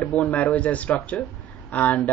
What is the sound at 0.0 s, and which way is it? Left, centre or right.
Speech, centre.